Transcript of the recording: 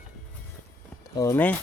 다음에.